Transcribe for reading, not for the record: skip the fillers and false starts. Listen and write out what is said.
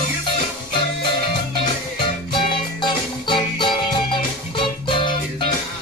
(no speech)